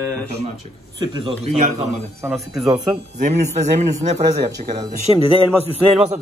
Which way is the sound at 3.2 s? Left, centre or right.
Right.